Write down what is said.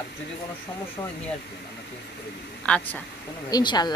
যদি কোনো সমস্যা হয় নিয়ে আসবেন, আমরা চেঞ্জ করে দিব। আচ্ছা, ইনশাআল্লাহ।